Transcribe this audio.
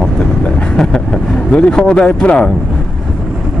ってるんで乗り放題プラン。